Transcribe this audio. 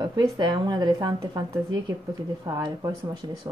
Questa è una delle tante fantasie che potete fare, poi insomma ce ne sono.